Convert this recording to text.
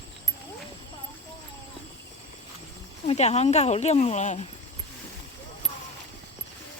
Ua cas ho nkag hauv liaj mus lawm.